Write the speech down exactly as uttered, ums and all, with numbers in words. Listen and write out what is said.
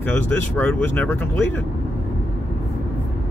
Because this road was never completed.